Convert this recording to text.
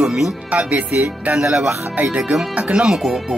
Juróomi ABC daan na la wax ay dëggam ak namu ko.